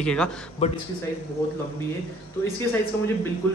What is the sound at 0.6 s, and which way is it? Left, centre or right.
Speech, left.